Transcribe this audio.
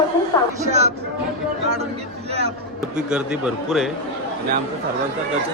गर्दी भरपूर आहे आणि आमचं सर्वांचं दर्शन.